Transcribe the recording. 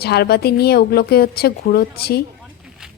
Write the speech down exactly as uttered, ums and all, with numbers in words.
ঝাড়বাতি নিয়ে ওগুলোকে হচ্ছে ঘুরোচ্ছি।